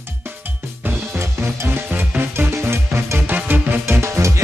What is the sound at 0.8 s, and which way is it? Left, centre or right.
Music, right.